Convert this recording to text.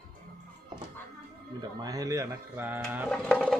มีดอกไม้ให้เลือกนะครับ